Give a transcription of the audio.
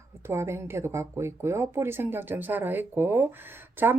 도합 형태도 갖고 있고요. 뿌리 성장점 살아있고.